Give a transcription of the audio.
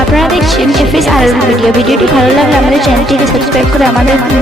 আপনারা দেখছেন FSRR video. ভিডিওটি ভালো লাগলে আমাদের চ্যানেলটিকে সাবস্ক্রাইব করে আমাদের।